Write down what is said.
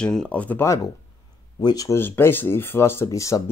Of the Bible, which was basically for us to be submissive.